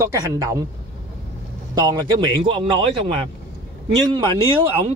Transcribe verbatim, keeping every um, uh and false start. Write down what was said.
Có cái hành động, toàn là cái miệng của ông nói không à. Nhưng mà nếu ổng.